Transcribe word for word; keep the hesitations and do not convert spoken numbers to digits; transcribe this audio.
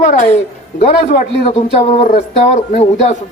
आहे. गरज वाटली तर तुमच्याबरोबर रस्त्यावर मी उद्या सुद्धा.